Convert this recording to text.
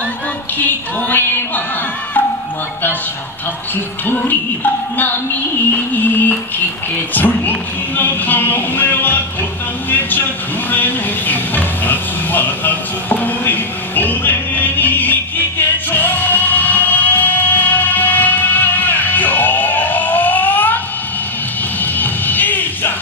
時とえば私は立つ鳥波に聞け。沖のかもめは答えちゃくれねえ。夏は立つ鳥俺に聞けちょ。よーいいじゃん。